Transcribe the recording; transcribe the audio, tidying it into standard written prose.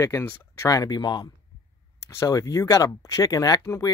Chickens trying to be mom. So if you got a chicken acting weird,